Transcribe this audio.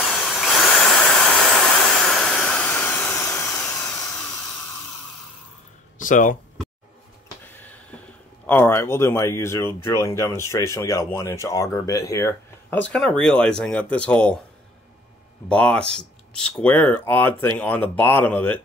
So, all right, we'll do my usual drilling demonstration. We got a 1-inch auger bit here. I was kind of realizing that this whole boss square odd thing on the bottom of it.